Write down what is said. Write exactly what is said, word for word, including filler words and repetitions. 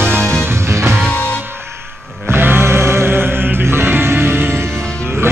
And he